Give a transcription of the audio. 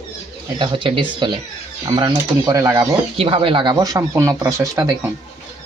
এটা হচ্ছে ডিসপ্লে। আমরা নতুন করে লাগাবো। কিভাবে লাগাবো সম্পূর্ণ প্রসেসটা দেখুন।